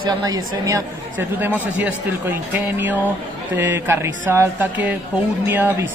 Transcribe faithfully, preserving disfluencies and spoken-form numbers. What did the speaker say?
Specjalna Jesienia, se tutaj możesz jeść tylko Ingenio, te Carrizal, takie południa.